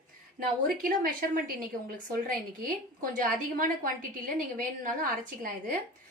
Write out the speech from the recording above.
நான் 1 kilo measurement இன்னைக்கு உங்களுக்கு சொல்கிறேன். இன்னைக்கு கொஞ்சம் அதிகமான குவான்டிட்டியில் நீங்கள் வேணும்னாலும் அரைச்சிக்கலாம் இது.